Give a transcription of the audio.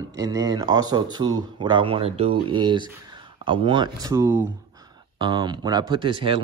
And then also too, what I want to do is I want to, when I put this headline